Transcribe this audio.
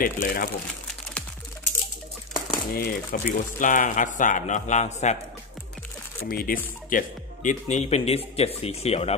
ด็ดเลยนะครับผม นี่คาบิอุสล่างฮัสซาดเนาะล่าง Z มี disc 7 disc นี้เป็น disc 7สีเขียวนะ